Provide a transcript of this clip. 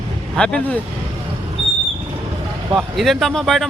Apple బా, ఇదెంతమ్మా బయట?